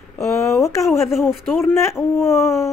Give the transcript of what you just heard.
وكهو هذا هو فطورنا.